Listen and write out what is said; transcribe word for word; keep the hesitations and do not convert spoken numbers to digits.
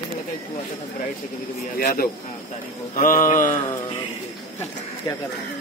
लड़का एक आता था ब्राइट से कभी कभी यादव। हाँ, तारीफ। हाँ, क्या कर रहा है?